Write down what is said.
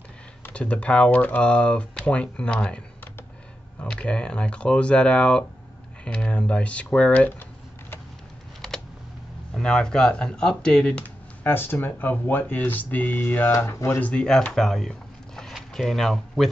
to the power of 0.9. Okay, and I close that out and I square it. And now I've got an updated estimate of what is the F value. Okay, now with